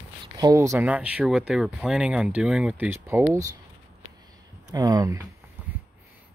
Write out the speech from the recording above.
Poles, I'm not sure what they were planning on doing with these poles.